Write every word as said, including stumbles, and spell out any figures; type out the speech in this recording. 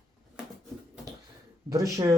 До речі,